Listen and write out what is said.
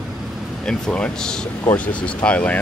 Influence. Of course, this is Thailand.